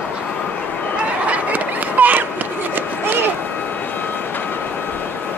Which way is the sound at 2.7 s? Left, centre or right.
Right.